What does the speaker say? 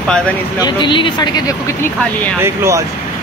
फायदा नहीं, इसलिए हम लोग दिल्ली की सड़कें देखो कितनी खाली हैं। देख लो आज।